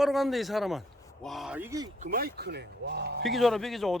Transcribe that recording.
바로 간대 이 사람은. 와, 이게 그만이 크네. 와. 비켜줘라, 비켜줘.